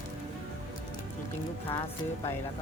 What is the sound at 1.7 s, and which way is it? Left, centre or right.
Speech, centre.